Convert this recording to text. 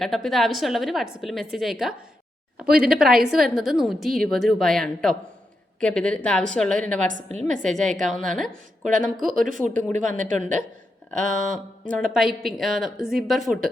കേട്ടോ. അപ്പോൾ ഇത് ആവശ്യമുള്ളവർ വാട്സപ്പിൽ മെസ്സേജ് അയക്കുക. അപ്പോൾ ഇതിന്റെ പ്രൈസ് വരുന്നത് 120 രൂപയാണ് കേട്ടോ. ഓക്കെ, അപ്പോൾ ഇത് ആവശ്യമുള്ളവർ എന്റെ വാട്സപ്പിൽ മെസ്സേജ് അയക്കാവുന്നതാണ്. കൂടാതെ നമുക്ക് ഒരു ഫൂട്ടും കൂടി വന്നിട്ടുണ്ട്. നമ്മുടെ piping zipper foot.